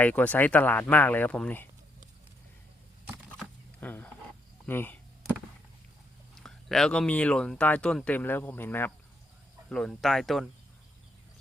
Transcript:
กว่าไซส์ตลาดมากเลยครับผมนี่ นี่ แล้วก็มีหล่นใต้ต้นเต็มแล้วผมเห็นไหมครับ หล่นใต้ต้น